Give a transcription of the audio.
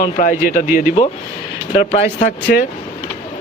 Price এটা দিয়ে দিব। এটার প্রাইস থাকছে।